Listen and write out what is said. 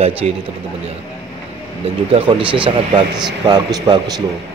ini teman-teman ya. Dan juga kondisinya sangat bagus, bagus, bagus loh.